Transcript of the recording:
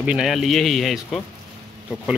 अभी नया लिए ही है इसको, तो खोल।